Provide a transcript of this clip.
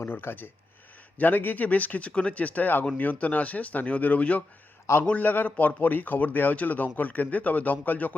কাজে। জানা গিয়েছে, বেশ কিছুক্ষণের চেষ্টায় আগুন নিয়ন্ত্রণে আসে। স্থানীয়দের অভিযোগ, আগুন লাগার পরপরই খবর দেওয়া হয়েছিল দমকল কেন্দ্রে। তবে দমকল যখন